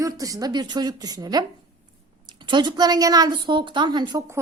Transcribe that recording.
Yurt dışında bir çocuk düşünelim. Çocukların genelde soğuktan hani çok